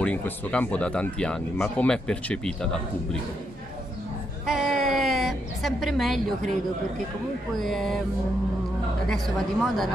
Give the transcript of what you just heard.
In questo campo da tanti anni, ma com'è percepita dal pubblico? È sempre meglio, credo, perché comunque adesso va di moda.